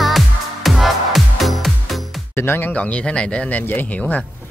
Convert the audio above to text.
Xin nói ngắn gọn như thế này để anh em dễ hiểu ha.